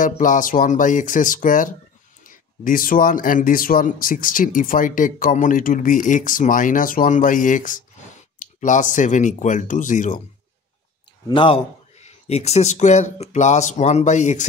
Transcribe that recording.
Plus 1 by x square, this one and this one 16, if I take common it will be x minus 1 by x plus 7 equal to 0. Now x square plus 1 by x.